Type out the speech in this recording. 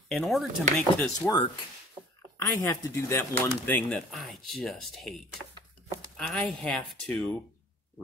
In order to make this work, I have to do that one thing that I just hate. I have to